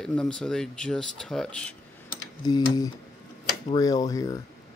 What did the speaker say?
Them so they just touch the rail here.